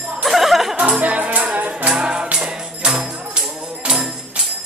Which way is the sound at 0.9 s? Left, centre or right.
Right.